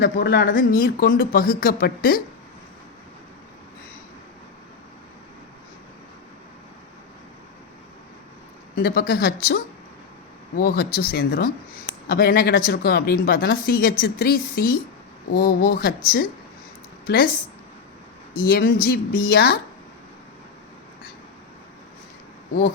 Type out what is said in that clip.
இந்த பொருளானது நீர் கொண்டு பகுக்கப்பட்டு இந்த பக்கம் ஹச்சும் ஓஹச்சும் சேர்ந்துடும். அப்போ என்ன கிடச்சிருக்கும் அப்படின்னு பார்த்தோன்னா CH3COOH plus MgBr OH.